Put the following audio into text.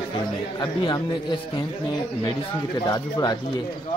में। अभी हमने इस कैंप में मेडिसिन की तादाद भी बढ़ा दी है।